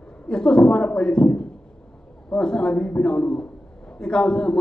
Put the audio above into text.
यस्तो सम्भावना पहिले थिएन। 50 बीपी आउनुभयो, 51।